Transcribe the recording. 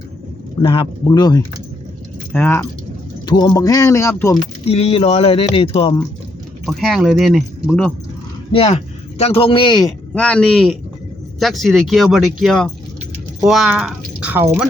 นะครับ เบิ่งดู นะฮะ ท่วมบักแฮงเลยครับ ท่วมอีหลีหลอเลยเด้นี่ ท่วมบักแฮงเลยเด้นี่ เบิ่งดู เนี่ย จังท่งนี่ งานนี้ จักสิได้เกี่ยวบ่ได้เกี่ยว เพราะว่าข้าวมัน